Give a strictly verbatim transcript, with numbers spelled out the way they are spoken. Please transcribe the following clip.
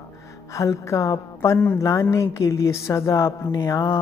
हल्कापन लाने के लिए सदा अपने आप।